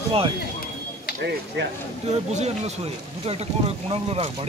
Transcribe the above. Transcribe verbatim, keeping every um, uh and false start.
ভাই, তুই বসে জানলে সরে দুটো একটা করে কোনাগুলো রাখ।